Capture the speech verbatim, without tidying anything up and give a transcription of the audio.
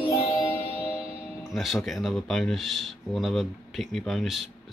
Unless I get another bonus or another pick me bonus.